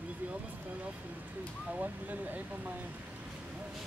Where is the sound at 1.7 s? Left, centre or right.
Right.